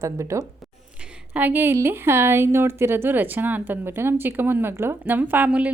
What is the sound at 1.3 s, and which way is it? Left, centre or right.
Speech, right.